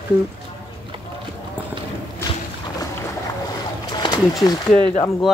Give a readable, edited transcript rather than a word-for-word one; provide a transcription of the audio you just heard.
Poop. Which is good. I'm glad.